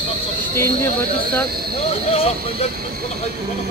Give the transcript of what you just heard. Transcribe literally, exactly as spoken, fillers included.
Stehen wir, wollte ich sagen.